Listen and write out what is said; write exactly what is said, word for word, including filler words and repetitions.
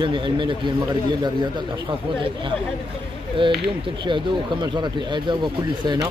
الجامعة الملكية المغربية لرياضة الأشخاص وضع الإعاقة. اليوم تتشاهدوا كما جرت العادة وكل سنة.